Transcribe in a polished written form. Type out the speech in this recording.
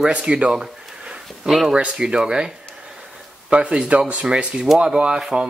Rescue dog. A little rescue dog, eh? Both these dogs from rescues. Waibai from